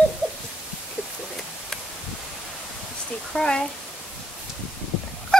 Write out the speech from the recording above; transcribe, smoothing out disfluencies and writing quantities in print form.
Good boy. Steve cry.